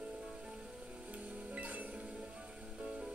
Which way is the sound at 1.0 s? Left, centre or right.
Right.